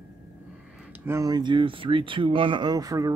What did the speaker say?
Then we do 3210 for the